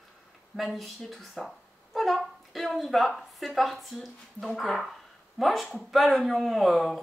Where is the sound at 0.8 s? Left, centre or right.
Centre.